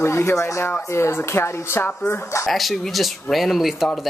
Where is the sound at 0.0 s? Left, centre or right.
Left.